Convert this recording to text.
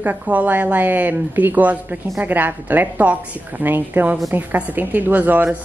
Coca-Cola, ela é perigosa pra quem tá grávida. Ela é tóxica, né? Então eu vou ter que ficar 72 horas.